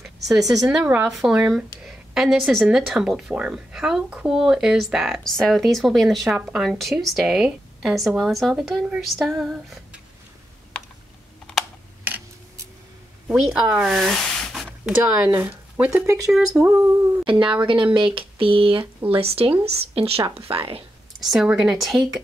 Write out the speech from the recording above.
So this is in the raw form, and this is in the tumbled form. How cool is that? So these will be in the shop on Tuesday, as well as all the Denver stuff. We are done with the pictures, woo! And now we're gonna make the listings in Shopify. So we're gonna take